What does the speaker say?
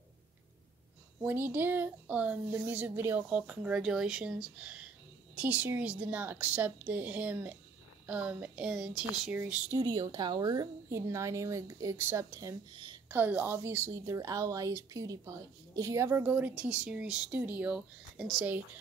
When he did the music video called Congratulations, T-Series did not accept him in T-Series Studio Tower. He did not even accept him because obviously their ally is PewDiePie. If you ever go to T-Series Studio and say,